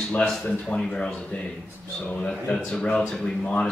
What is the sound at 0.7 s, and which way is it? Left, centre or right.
Speech, centre.